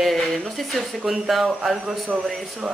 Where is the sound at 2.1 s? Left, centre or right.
Centre.